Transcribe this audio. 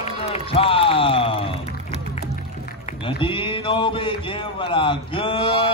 Child. Nadine Obi, give it a good.